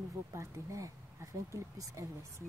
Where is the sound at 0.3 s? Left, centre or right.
Right.